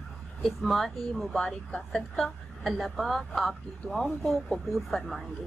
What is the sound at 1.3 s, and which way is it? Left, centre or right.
Speech, centre.